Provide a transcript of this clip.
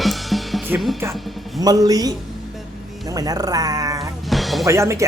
เข็มกัดมะลิ น้องใหม่น่ารัก ผมขออนุญาตไม่แกะ